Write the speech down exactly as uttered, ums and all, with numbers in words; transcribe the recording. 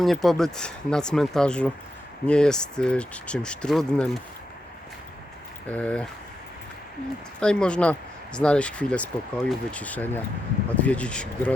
Mnie pobyt na cmentarzu nie jest y, czymś trudnym. E, Tutaj można znaleźć chwilę spokoju, wyciszenia, odwiedzić.